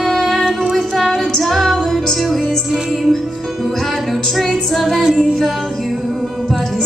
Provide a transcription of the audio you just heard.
Without a dollar to his name, who had no traits of any value but his.